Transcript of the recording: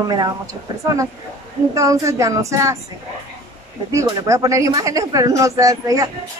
Aglomeraba muchas personas. Entonces ya no se hace. Les digo, les voy a poner imágenes, pero no se hace ya.